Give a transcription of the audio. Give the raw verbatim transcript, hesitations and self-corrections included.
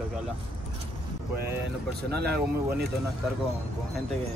Que hablar. Pues en lo personal es algo muy bonito, ¿no? Estar con, con gente que,